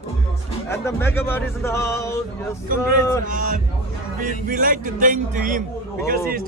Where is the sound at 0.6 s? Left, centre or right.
Centre.